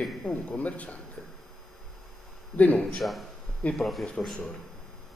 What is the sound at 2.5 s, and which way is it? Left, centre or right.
Speech, left.